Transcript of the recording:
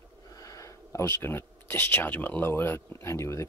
I was going to discharge them at lower end with the